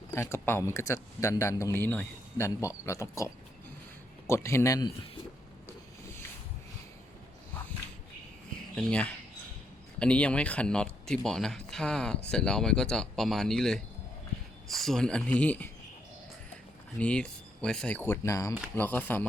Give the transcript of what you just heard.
กระเป๋ามันก็จะดันๆตรงนี้หน่อย ดันเบาะเราต้องเกาะ กดให้แน่น เป็นไง อันนี้ยังไม่ขันน็อตที่เบาะนะ ถ้าเสร็จแล้วมันก็จะประมาณนี้เลย ส่วนอันนี้ ไว้ใส่ขวดน้ำเราก็สามารถ